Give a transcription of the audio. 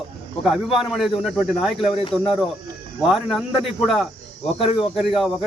ఒక అభిమానం అనేది ఉన్నటువంటి నాయకులు ఎవరైతే ఉన్నారో వారిని అందరినీ కూడా ఒకరి ఒకరిగా.